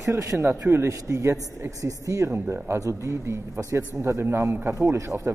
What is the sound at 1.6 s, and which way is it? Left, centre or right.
Speech, right.